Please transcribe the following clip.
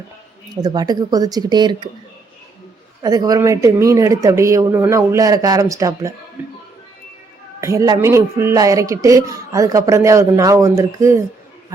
அது பாட்டுக்கு கொதிச்சுக்கிட்டே இருக்குது. அதுக்கப்புறமேட்டு மீன் எடுத்து அப்படியே ஒன்று ஒன்றா உள்ளே இறக்க ஆரம்பிச்சிட்டாப்புல. எல்லா மீனையும் ஃபுல்லாக இறக்கிட்டு அதுக்கப்புறம் தான் அவருக்கு நாவு வந்திருக்கு.